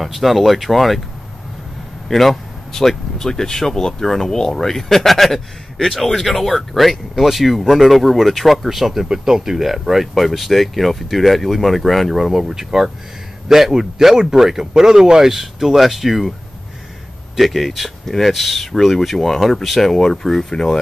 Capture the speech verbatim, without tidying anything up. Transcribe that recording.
It's not electronic, you know. It's like it's like that shovel up there on the wall, right? It's always gonna work, right? Unless you run it over with a truck or something, but don't do that, right? By mistake, you know, if you do that, you leave them on the ground, you run them over with your car. That would that would break them. But otherwise, they'll last you decades, and that's really what you want. one hundred percent waterproof and all that.